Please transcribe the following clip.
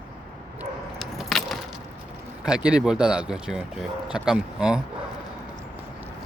갈 길이 멀다. 나도 지금 저 잠깐.